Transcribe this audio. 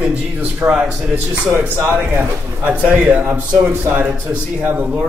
In Jesus Christ, and it's just so exciting. I tell you, I'm so excited to see how the Lord